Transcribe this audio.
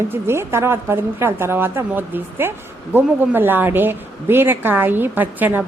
మంచిది. తర్వాత 10 నిమిషాల తర్వాత మూత తీస్తే గుమ్మగుమ్మలాడే బీరకాయ పచ్చన.